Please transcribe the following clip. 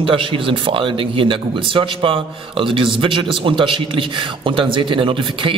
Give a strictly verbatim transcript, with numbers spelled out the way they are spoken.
Unterschiede sind vor allen Dingen hier in der Google Search Bar, also dieses Widget ist unterschiedlich und dann seht ihr in der Notification